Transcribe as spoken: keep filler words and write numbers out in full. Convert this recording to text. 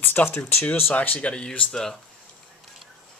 Stuff through two, so I actually got to use the.